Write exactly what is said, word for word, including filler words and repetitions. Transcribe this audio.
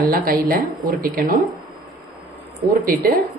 நல்லா கையில் உருட்டிக்கணும். உருட்டிட்டு.